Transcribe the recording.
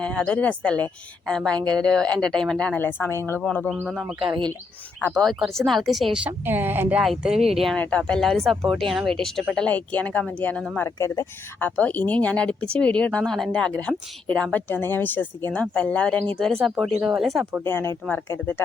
അതൊരു രസമല്ലേ, ഭയങ്കര ഒരു എന്റർടൈൻമെന്റ് ആണല്ലേ. സമയങ്ങൾ പോണതൊന്നും നമുക്കറിയില്ല. അപ്പോൾ കുറച്ച് നാൾക്ക് ശേഷം എന്റെ ആദ്യത്തെ ഒരു വീഡിയോ ആണ് കേട്ടോ. അപ്പോൾ എല്ലാവരും സപ്പോർട്ട് ചെയ്യണം. വീഡിയോ ഇഷ്ടപ്പെട്ട ലൈക്ക് ചെയ്യാനും കമൻറ്റ് ചെയ്യാനൊന്നും മറക്കരുത്. അപ്പോൾ ഇനിയും ഞാൻ അടുപ്പിച്ച് വീഡിയോ ഇടണമെന്നാണ് എന്റെ ആഗ്രഹം. ഇടാൻ പറ്റുമെന്ന് ഞാൻ വിശ്വസിക്കുന്നു. അപ്പോൾ എല്ലാവരും എന്നെ ഇതുവരെ സപ്പോർട്ട് ചെയ്ത പോലെ സപ്പോർട്ട് ചെയ്യാനായിട്ട് മറക്കരുത് കേട്ടോ.